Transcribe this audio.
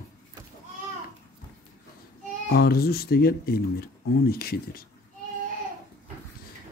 Arzu üstəgəl Elmir 12-dir.